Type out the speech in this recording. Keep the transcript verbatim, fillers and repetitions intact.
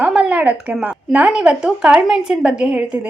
ಮಲ್ನಾಡ್ ಅತ್ಕೆಮ್ಮ. ನಾನಿವತ್ತು ಕಾಳುಮೆಣಸಿನ ಬಗ್ಗೆ ಹೇಳ್ತಿದ್ದೀನಿ.